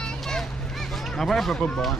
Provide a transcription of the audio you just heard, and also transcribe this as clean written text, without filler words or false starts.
Ma poi è proprio buono.